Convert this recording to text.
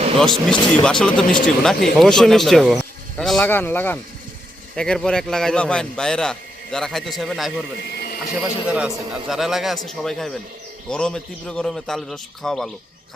রস মিষ্টি হইবো, আসলে তো মিষ্টি হইবো নাকি? অবশ্যই মিষ্টি হবো। কাকা লাগান লাগান, একের পর এক লাগাই। পোলা পাইন বাইরা যারা খাইতে চাইবেন আই পড়বেন, আশেপাশে যারা আছেন আর যারা এলাকায় আছে সবাই খাইবেন। গরমে, তীব্র গরমে তালের রস খাওয়া ভালো।